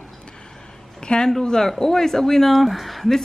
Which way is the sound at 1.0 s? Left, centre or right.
Left.